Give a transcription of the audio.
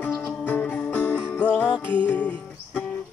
Bakit?